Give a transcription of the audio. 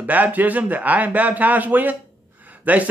The baptism that I am baptized with? They